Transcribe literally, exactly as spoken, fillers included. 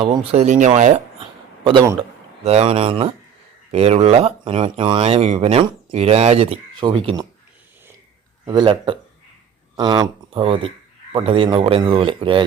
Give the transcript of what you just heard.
നപുംസകലിംഗമായ പദമുണ്ട്. വൃന്ദാവനമെന്ന പേരുള്ള മനോജ്ഞമായ വിപനം വിരാജതി, ശോഭിക്കുന്നു. അത് ലട്ട് ഭവതി പഠതി എന്ന് പറയുന്നത് പോലെ വിരാജ.